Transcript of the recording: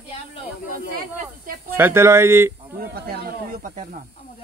Suéltelo, Eddie. Tuyo paterna, tuyo paterna.